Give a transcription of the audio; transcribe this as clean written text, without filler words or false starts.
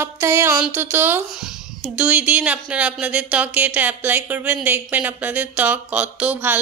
সপ্তাহে অন্তত 2 দিন আপনারা আপনাদের ত্বকে এটা অ্যাপ্লাই করবেন, দেখবেন আপনাদের ত্বক কত ভালো।